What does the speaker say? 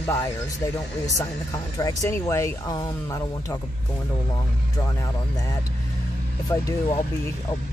Buyers. They don't reassign the contracts. Anyway, I don't want to go into a long drawn out on that. If I do, I'll be